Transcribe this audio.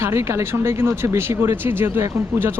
শাড়ির কালেকশনটাই কিন্তু হচ্ছে বেশি করেছি, যেহেতু এখন পূজা।